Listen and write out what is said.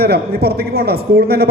തരാം. നീ പുറത്തേക്ക് പോകണ്ട, സ്കൂളിൽ നിന്ന് തന്നെ.